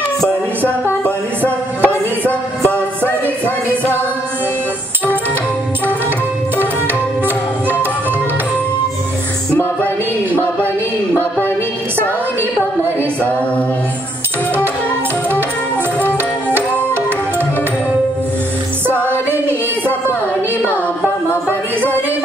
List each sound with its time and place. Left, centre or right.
0.7 s music: centre